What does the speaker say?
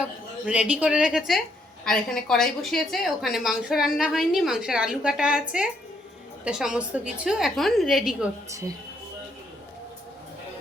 Ready করে রেখেছে। আর এখানে কড়াই বসিয়েছে, ওখানে মাংস রান্না হয়নি, মাংসের আলু কাটা আছে। তো সমস্ত কিছু এখন রেডি করছে।